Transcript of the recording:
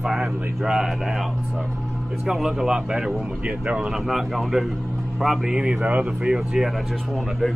Finally dried out, so it's gonna look a lot better when we get done. I'm not gonna do probably any of the other fields yet. I just want to do